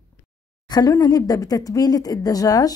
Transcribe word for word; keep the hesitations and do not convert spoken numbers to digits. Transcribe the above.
خلونا نبدأ بتتبيلة الدجاج.